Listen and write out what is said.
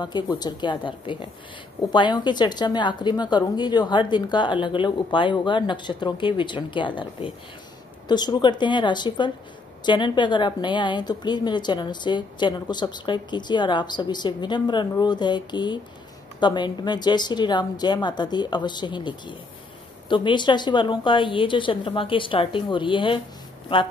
के गोचर के आधार पे है। उपायों की चर्चा मैं आखिरी में करूंगी, जो हर दिन का अलग अलग उपाय होगा नक्षत्रों के विचरण के आधार पे। तो शुरू करते हैं राशिफल। चैनल पे अगर आप नए आए हैं तो प्लीज़ मेरे चैनल को सब्सक्राइब कीजिए और आप सभी से विनम्र अनुरोध है कि कमेंट में जय श्री राम, जय माता दी अवश्य ही लिखिए। तो मेष राशि वालों का ये जो चंद्रमा की स्टार्टिंग हो रही है, आप।